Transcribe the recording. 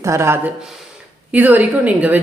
தராது. இது வரைக்கும் நீங்கள்